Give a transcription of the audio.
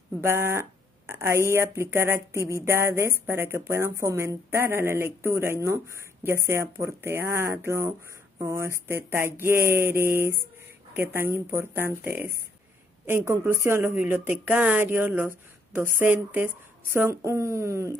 Va ahí a aplicar actividades para que puedan fomentar a la lectura, ¿no? Ya sea por teatro o talleres, que tan importante es. En conclusión, los bibliotecarios, los docentes son un